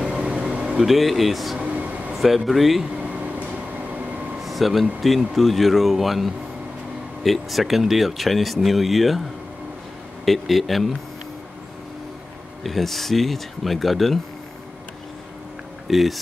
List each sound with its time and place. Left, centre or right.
0.0 s air conditioning: centre
0.7 s speech: centre
1.6 s vehicle: right
2.1 s speech: centre
3.0 s a sound: right
4.4 s air conditioning: centre
5.3 s speech: centre
10.2 s speech: centre
12.6 s speech: centre
15.9 s speech: centre